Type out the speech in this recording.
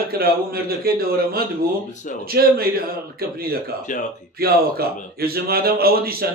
کرابوو، مێردەکەی دەورەمەند بوو، چێ کەپنی دەکا؟ پیاوەکە. ئێجا مادەم ئەوە دیسان.